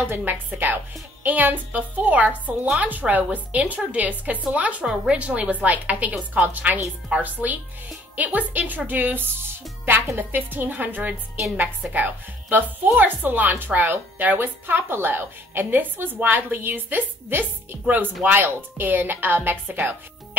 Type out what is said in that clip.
In Mexico. And before cilantro was introduced, because cilantro originally was like, I think it was called Chinese parsley. It was introduced back in the 1500s in Mexico. Before cilantro, there was papalo, and this was widely used. This grows wild in Mexico.